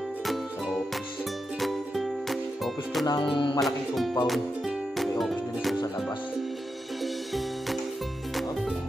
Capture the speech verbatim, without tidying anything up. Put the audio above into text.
Sa office. Office to ng malaking compound. May office din sila sa labas. Oh.